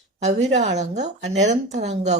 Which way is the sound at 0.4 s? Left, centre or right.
Right.